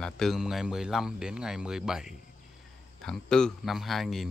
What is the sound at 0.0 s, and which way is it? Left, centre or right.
Speech, centre.